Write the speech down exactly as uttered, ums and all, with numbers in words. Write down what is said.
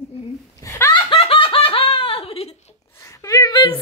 Wir